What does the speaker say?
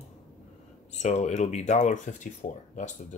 So it'll be $1.54. That's the